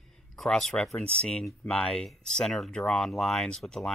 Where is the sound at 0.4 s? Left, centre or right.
Centre.